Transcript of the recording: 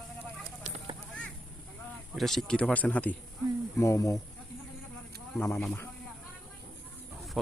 এটা শিক্ষিত পারছেন হাতি। মো মো মামা মামা।